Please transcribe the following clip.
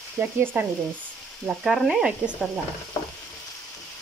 Y aquí está, miren, la carne, aquí está la.